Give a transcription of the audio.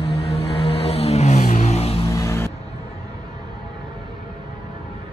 (no speech)